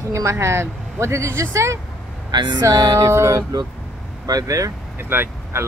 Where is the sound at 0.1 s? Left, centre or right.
Right.